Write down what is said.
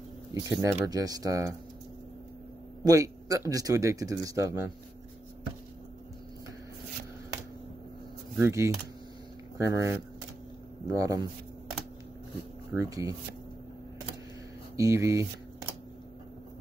You could never just, wait, I'm just too addicted to this stuff, man. Grookey, Cramorant, Rotom, Grookey, Eevee.